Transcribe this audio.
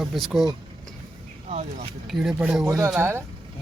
अब इसको कीड़े पड़े हुए नीचे।